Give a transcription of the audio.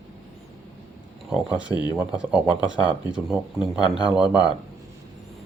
ออกภาษีวัดออกวัดปราสาทปี06 1,500 บาท